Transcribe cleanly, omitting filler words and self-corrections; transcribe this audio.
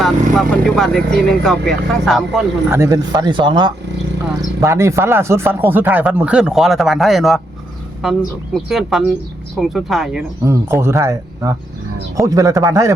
ว่าเพิ่นอยู่บ้านเลขที่198ทั้งสามคนพุ่น อันนี้เป็นฝันที่สองเนาะ อ่า บานนี้ฝันล่าสุดฝันโค้งสุดท้ายฝันเมื่อคืนขอรัฐบาลไทยเห็นบ่ ฝันเมื่อคืนฝันคงสุดท้ายอยู่เนาะ โค้งสุดท้ายเนาะคงจะเป็นรัฐบาลไทย.